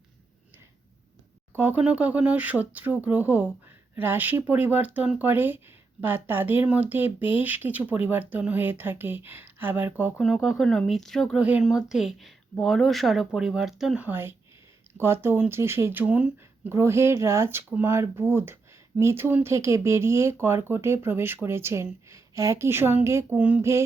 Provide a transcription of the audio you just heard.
কখনো কখনো শত্রু গ্রহ রাশি পরিবর্তন করে বা তাদের মধ্যে বেশ কিছু পরিবর্তন হয়ে থাকে। আবার কখনো কখনো মিত্র গ্রহের মধ্যে বড় সড় পরিবর্তন হয়। গত 29শে জুন গ্রহের রাজকুমার বুধ মিথুন থেকে বেরিয়ে কর্কটে প্রবেশ করেছেন। একই সঙ্গে কুম্ভে।